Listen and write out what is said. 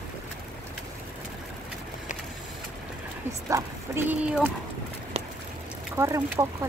Está frío. Corre un poco.